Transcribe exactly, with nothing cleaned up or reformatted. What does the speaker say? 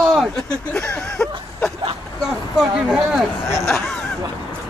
That fucking hurts!